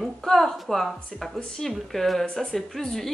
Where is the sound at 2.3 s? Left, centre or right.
Centre.